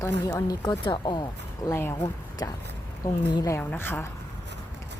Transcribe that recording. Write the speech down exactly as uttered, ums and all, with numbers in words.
ตอนนี้ออนนี้ก็จะออกแล้วจากตรงนี้แล้วนะคะ